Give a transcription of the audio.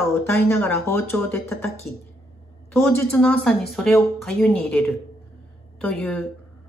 を歌いながら包丁で叩き、当日の朝にそれを粥に入れるという。